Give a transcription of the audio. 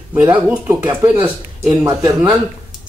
Me da gusto que apenas en maternal.